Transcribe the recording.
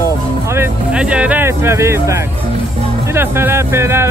Amit egy rejtve végzek. Idefele például.